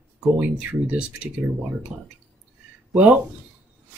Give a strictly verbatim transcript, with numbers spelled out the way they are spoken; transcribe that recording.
going through this particular water plant? Well,